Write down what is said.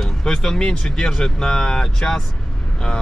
То есть он меньше держит на час.